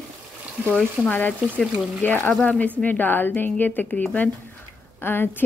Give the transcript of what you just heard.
गोश्त हमारा अच्छे से भून गया। अब हम इसमें डाल देंगे तकरीबन 6।